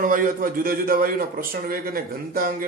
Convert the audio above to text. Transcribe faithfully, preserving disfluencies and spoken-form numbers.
વાયુ અથવા જુદા જુદા વાયુના પ્રસરણ વેગ અને ઘનતા અંગે.